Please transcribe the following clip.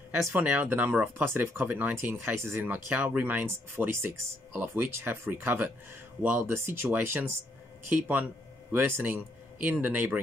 As for now, the number of positive COVID-19 cases in Macau remains 46, all of which have recovered, while the situations keep on worsening in the neighboring